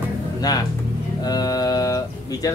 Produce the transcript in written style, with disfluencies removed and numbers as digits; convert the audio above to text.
Nah, bicara.